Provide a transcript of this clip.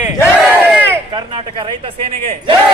ಕರ್ನಾಟಕ ರೈತ ಸೇನೆಗೆ.